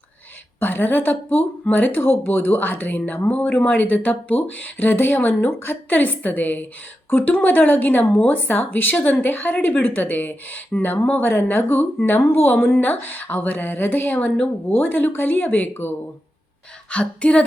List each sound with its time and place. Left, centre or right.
0.6 s speech: left
3.2 s speech: left
14.1 s a woman's voice: left
14.7 s speech: left
16.9 s a woman's voice: left